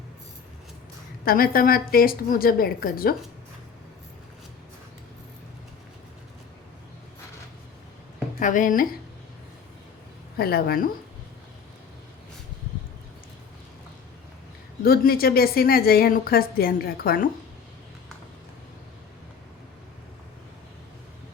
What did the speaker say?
તમે તમારા ટેસ્ટ મુજબ એડ કરજો. હવે એને હલાવવાનું. દૂધ નીચે બેસી ના જાય એનું ખાસ ધ્યાન રાખવાનું.